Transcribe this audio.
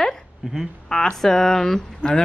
Mm-hmm. Awesome.